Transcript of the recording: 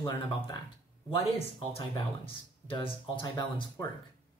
Learn about that. What is AltiBalance? Does AltiBalance work?